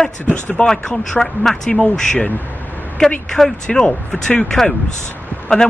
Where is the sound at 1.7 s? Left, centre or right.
Left.